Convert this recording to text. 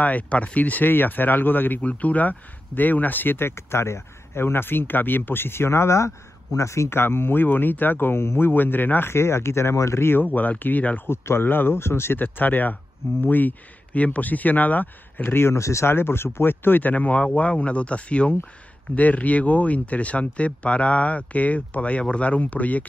Esparcirse y hacer algo de agricultura de unas 7 hectáreas. Es una finca bien posicionada, una finca muy bonita, con muy buen drenaje. Aquí tenemos el río Guadalquivir justo al lado. Son 7 hectáreas muy bien posicionadas. El río no se sale, por supuesto, y tenemos agua, una dotación de riego interesante para que podáis abordar un proyecto.